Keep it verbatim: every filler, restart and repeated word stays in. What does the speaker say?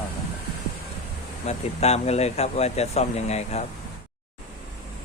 มาติดตามกันเลยครับว่าจะซ่อมยังไงครับ